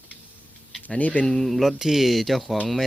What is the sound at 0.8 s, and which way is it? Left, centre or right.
Speech, left.